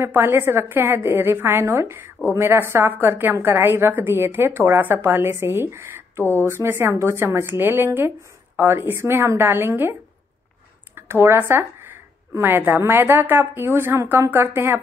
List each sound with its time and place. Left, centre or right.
0.0 s a woman's voice: right
11.0 s a woman's voice: right